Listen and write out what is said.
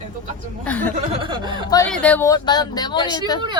똑같죠 뭐. 빨리 난 내 머리에 실물이.